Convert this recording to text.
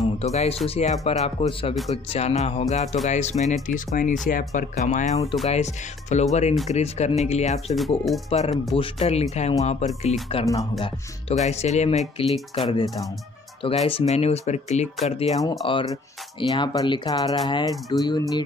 तो गाइस उसी ऐप पर आपको सभी को जाना होगा। तो गाइस मैंने 30 कॉइन इसी ऐप पर कमाया हूँ। तो guys follower increase करने के लिए आप सभी को ऊपर बूस्टर लिखा है वहाँ पर क्लिक करना होगा। तो गाइस चलिए मैं क्लिक कर देता हूँ। तो गाइस मैंने उस पर क्लिक कर दिया हूँ और यहाँ पर लिखा आ रहा है do you need.